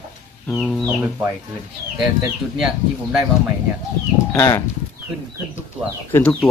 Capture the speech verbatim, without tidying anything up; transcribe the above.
อืม เอาไปปล่อยคืน แต่แต่จุดเนี้ยที่ผมได้มาใหม่เนี่ย อ่า ขึ้นขึ้นทุกตัวครับ ขึ้นทุกตัว